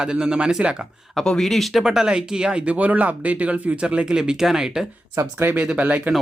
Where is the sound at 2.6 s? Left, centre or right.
Right; by 4.9 s centre.